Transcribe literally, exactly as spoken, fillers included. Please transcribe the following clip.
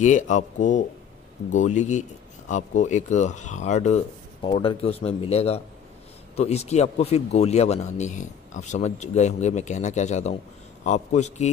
ये आपको गोली की आपको एक हार्ड पाउडर के उसमें मिलेगा। तो इसकी आपको फिर गोलियां बनानी है। आप समझ गए होंगे मैं कहना क्या चाहता हूँ। आपको इसकी।